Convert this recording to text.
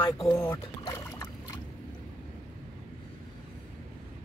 My God.